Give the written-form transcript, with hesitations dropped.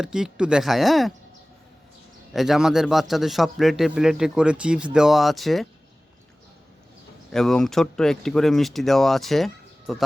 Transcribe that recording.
কি একটু দেখায়। হ্যাঁ, এই যে আমাদের বাচ্চাদের সব প্লেটে প্লেটে করে চিপস দেওয়া আছে এবং ছোট্ট একটি করে মিষ্টি দেওয়া আছে। তো।